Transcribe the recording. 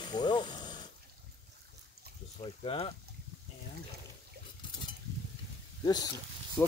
Boil, just like that. And this looks